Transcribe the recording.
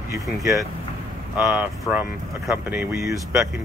You can get from a company. We use